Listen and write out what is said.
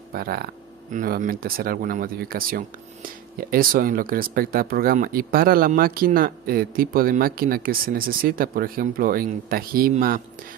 Para nuevamente hacer alguna modificación. Eso en lo que respecta al programa. Y para la máquina, tipo de máquina que se necesita, por ejemplo en Tajima.